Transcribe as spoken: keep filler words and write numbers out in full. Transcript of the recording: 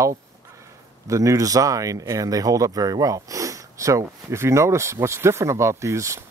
The new design, and they hold up very well. So if you notice what's different about these